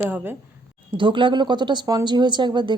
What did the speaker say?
হবে। ধোকলাগুলো কতটা স্পঞ্জি হয়েছে একবার।